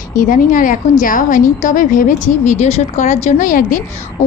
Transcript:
ইদানিং আর এখন যাওয়া হয়নি, তবে ভেবেছি ভিডিও শ্যুট করার জন্যই একদিন।